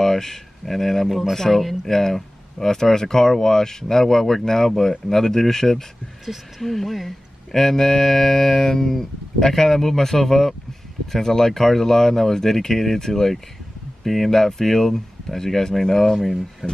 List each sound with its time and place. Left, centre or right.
0.0 s speech: centre
1.0 s speech: centre
1.3 s speech: centre
16.6 s speech: right